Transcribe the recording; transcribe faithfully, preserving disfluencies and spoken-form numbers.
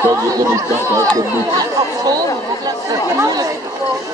Ben je er niet dan al genoeg?